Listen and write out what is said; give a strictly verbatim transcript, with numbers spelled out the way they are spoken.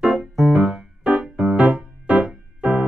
(no speech)